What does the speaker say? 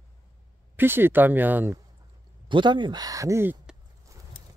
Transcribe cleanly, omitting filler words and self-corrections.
빚이 있다면 부담이 많이.